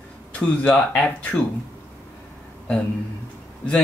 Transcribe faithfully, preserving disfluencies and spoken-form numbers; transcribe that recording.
To the F two. Um, then.